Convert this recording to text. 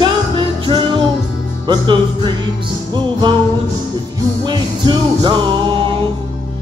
Coming true, but those dreams move on if you wait too long.